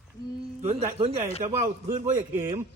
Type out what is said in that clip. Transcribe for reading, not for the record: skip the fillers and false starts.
ส่วนใหญ่จะว่าวพื้นพ่อใหญ่เข็ม